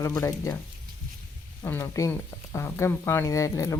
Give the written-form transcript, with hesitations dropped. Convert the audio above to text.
લબડાઈ ગયા. આમનું ટીંગ કેમ પાણી જાય એટલે.